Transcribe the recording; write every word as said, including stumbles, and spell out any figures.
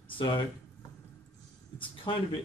So it's kind of